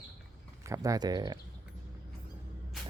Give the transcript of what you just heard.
ขับได้แต่